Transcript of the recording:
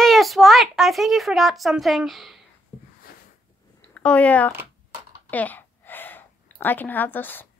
Hey, SWAT, I think you forgot something. Oh, yeah. Yeah. I can have this.